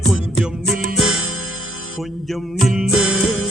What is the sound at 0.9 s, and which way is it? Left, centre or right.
Music, right.